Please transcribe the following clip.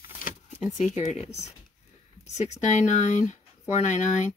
And see, here it is. $6.99, $4.99.